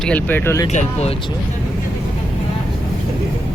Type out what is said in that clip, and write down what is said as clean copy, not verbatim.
వెళ్ళిపోయేటోళ్ళు ఇట్లా వెళ్ళిపోవచ్చు.